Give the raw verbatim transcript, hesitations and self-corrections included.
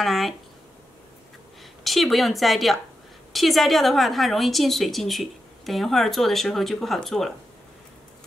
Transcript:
来，剔不用摘掉，剔摘掉的话，它容易进水进去，等一会儿做的时候就不好做了。